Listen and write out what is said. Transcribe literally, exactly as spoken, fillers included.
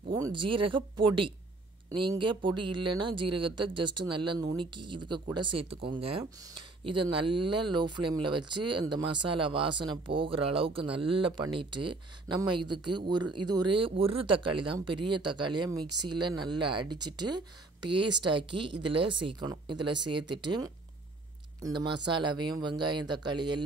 Spoon ஜீரக பொடி. நீங்கள் பொடி இல்லைன்னா ஜீரகத்தை ஜஸ்ட்டு நல்லா நுணுக்கி இதுக்கு கூட சேர்த்துக்கோங்க. இதை நல்லா லோ ஃப்ளேமில் வச்சு அந்த மசாலா வாசனை போகிற அளவுக்கு நல்லா பண்ணிவிட்டு நம்ம இதுக்கு ஒரு இது ஒரே ஒரு தக்காளி தான், பெரிய தக்காளியாக மிக்சியில் நல்லா அடிச்சிட்டு பேஸ்டாக்கி இதில் சேர்க்கணும். இதில் சேர்த்துட்டு இந்த மசாலாவையும் வெங்காயம் தக்காளி எல்லாம்.